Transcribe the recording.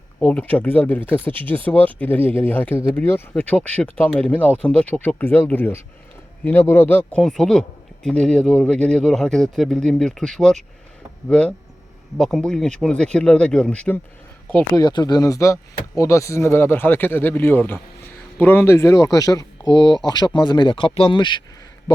Oldukça güzel bir vites seçicisi var. İleriye geriye hareket edebiliyor ve çok şık, tam elimin altında çok çok güzel duruyor. Yine burada konsolu ileriye doğru ve geriye doğru hareket ettirebildiğim bir tuş var. Ve bakın bu ilginç, bunu Zeekr'lerde görmüştüm. Koltuğu yatırdığınızda o da sizinle beraber hareket edebiliyordu. Buranın da üzeri arkadaşlar o ahşap malzemeyle kaplanmış.